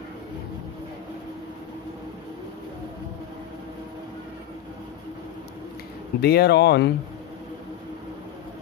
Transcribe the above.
Thereon.